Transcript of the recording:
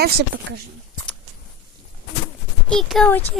Я все покажу. І короче.